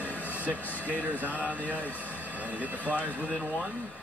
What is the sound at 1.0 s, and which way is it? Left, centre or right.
Speech, right.